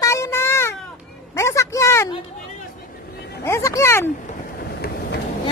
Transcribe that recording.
Tayo na! May sasakyan! May sasakyan!